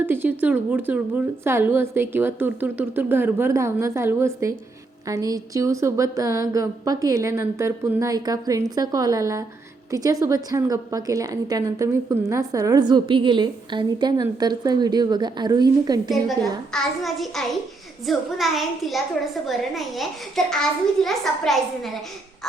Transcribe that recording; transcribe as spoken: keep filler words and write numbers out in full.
तिची चुडबुड चुडबुड चालू असते किंवा तुरतुर तुरतुर घरभर धावणं चालू असते. आणि चिवसोबत अ, गप्पा केल्यानंतर पुन्हा एका फ्रेंडचा कॉल आला, तिच्यासोबत छान गप्पा केल्या आणि त्यानंतर मी पुन्हा सरळ झोपी गेले. आणि त्यानंतरचा व्हिडिओ बघा, आरोहीने कंटिन्यू तर बघा, केला. आज माझी आई झोपून आहे आणि तिला थोडंसं बरं नाही आहे, तर आज मी तिला सरप्राईज देणार आहे.